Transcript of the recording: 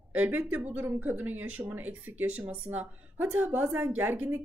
Elbette bu durum kadının yaşamını eksik yaşamasına, hatta bazen gerginlik